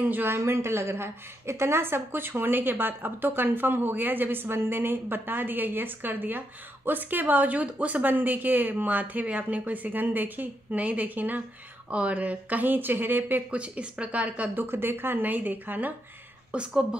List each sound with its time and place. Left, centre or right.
0.0 s a woman's voice: right
11.9 s speech: right
13.5 s speech: right
14.5 s a woman's voice: right
15.2 s speech: right
16.5 s a woman's voice: right